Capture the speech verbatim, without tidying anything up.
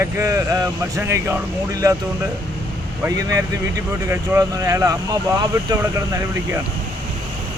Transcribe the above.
അയാൾക്ക് ഭക്ഷണം കഴിക്കാനുള്ള മൂഡില്ലാത്തതുകൊണ്ട് വൈകുന്നേരത്തെ വീട്ടിൽ പോയിട്ട് കഴിച്ചോളാം എന്ന് പറഞ്ഞാൽ അയാൾ അമ്മ വാവിട്ട് അവിടെ കിടന്ന് നിലവിളിക്കുകയാണ്.